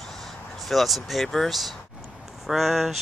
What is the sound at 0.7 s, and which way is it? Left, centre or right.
Speech, centre.